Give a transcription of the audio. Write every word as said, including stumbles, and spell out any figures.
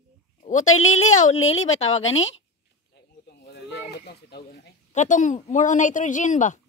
Water lily, oh, lily ba tawag ani? Katong more on nitrogen ba?